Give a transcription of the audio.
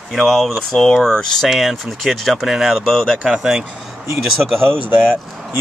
You know, all over the floor, or sand from the kids jumping in and out of the boat, that kind of thing. You can just hook a hose to that.